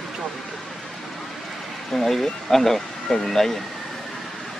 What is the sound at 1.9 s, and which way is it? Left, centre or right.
Speech, centre.